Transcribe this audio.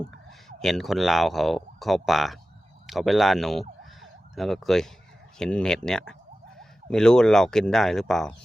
เห็นคนลาวเขาเข้าป่า เขาไปล่าหนู แล้วก็เคยเห็นเห็ดเนี้ย ไม่รู้เรากินได้หรือเปล่า